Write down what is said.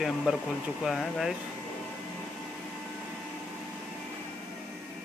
Chamber खुल चुका है गाइस।